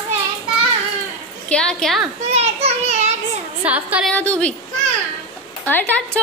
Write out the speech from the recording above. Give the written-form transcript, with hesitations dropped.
क्या क्या साफ करेगा तू भी? अरे।